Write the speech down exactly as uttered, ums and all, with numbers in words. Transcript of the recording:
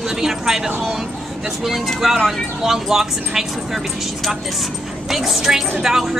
Living in a private home that's willing to go out on long walks and hikes with her because she's got this big strength about her.